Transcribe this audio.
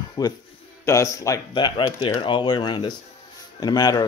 With dust like that right there all the way around us in a matter of